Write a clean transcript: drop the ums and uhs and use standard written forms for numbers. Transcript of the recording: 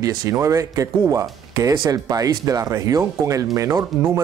19 que Cuba, que es el país de la región con el menor número.